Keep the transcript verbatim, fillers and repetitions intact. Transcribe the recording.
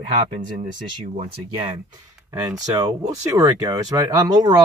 Happens in this issue once again. And so we'll see where it goes. But um, overall,